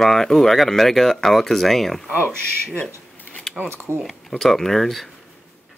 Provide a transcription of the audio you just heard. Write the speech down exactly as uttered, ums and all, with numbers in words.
Ooh, I got a Mega Alakazam. Oh, shit. That one's cool. What's up, nerds?